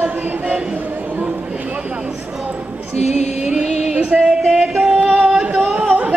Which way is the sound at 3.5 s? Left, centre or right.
Centre.